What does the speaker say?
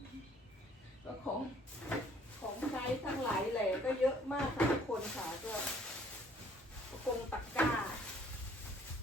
ก็ของใช้ทั้งหลายแหล่ก็เยอะมากค่ะทุกคนค่ะก็ กงตะกร้า